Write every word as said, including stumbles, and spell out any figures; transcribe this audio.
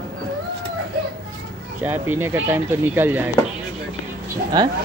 चाय पीने का टाइम तो निकल जाएगा। हाँ?